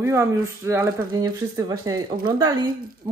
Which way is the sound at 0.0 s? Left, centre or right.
Centre.